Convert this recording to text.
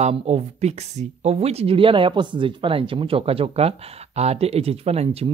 of pics, of which Juliana yapostinze ekifaananyi kimu kyokka kyokka, ate ekyo ekifaananyi kimu.